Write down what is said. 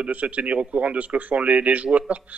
se tenir au courant de ce que font les joueurs.